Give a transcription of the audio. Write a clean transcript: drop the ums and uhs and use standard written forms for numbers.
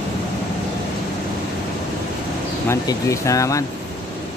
Monkey G's na naman.